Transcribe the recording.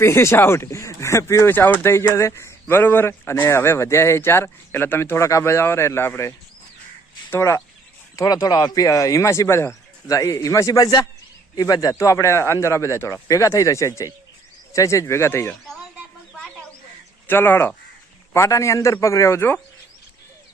Piyush out, Piyush out થઈ ગયો છે, બરોબર. અને હવે વધ્યા છે ચાર. એટલે તમે થોડાક આ બધા આવો એટલે આપણે થોડા થોડા થોડા હિમાશી બાજુ જા, હિમાશી બાજુ જા, એ બાજુ જા. તો આપણે અંદર આ બધા થોડા ભેગા થઈ જાય, સહેજ સહેજ સહેજ સહેજ ભેગા થઈ જાઓ. ચલો હળો, પાટાની અંદર પગ રહ્યો છો.